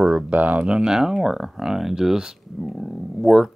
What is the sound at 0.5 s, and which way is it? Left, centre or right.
Speech, centre.